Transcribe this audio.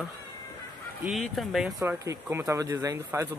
E também o celular que, como eu tava dizendo, faz o